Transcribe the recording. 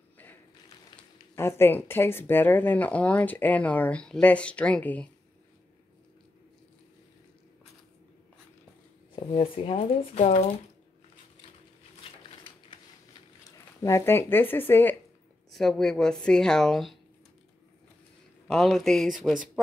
I think taste better than the orange and are less stringy. So we'll see how this goes. And I think this is it. So we will see how all of these will sprout.